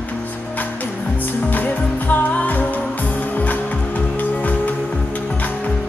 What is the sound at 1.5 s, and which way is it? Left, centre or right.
Music, left.